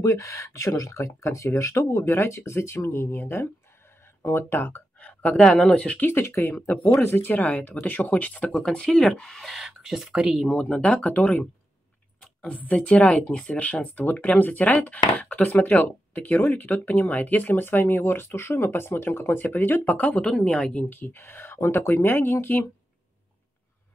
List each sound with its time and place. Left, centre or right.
0.0 s speech: left
5.4 s speech: centre
5.7 s speech: left
6.0 s speech: left
8.6 s speech: centre
9.5 s speech: centre
10.5 s speech: centre; by 19.9 s left
19.9 s speech: left
20.9 s speech: left